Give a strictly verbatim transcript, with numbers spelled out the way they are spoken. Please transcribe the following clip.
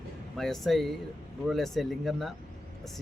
మా SI, rural SI Linganna.